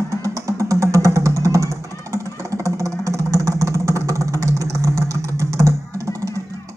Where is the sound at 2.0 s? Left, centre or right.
Right.